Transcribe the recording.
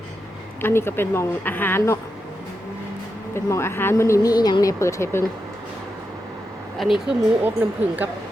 อันนี้ก็เป็นหมองอาหารเนาะ เป็นหมองอาหารมื้อนี้มีอีหยังเนี่ยเปิดให้เบิ่ง อันนี้คือหมูอบน้ำผึ้งกับ